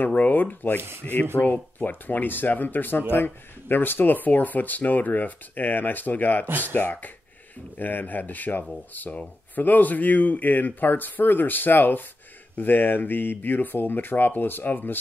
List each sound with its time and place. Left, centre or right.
0.0 s speech: left
0.7 s speech: right
1.4 s speech: left